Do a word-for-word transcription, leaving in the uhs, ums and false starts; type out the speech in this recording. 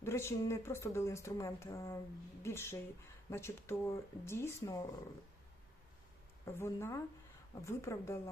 До речі, не просто дали інструмент, а більший, начебто дійсно вона виправдала.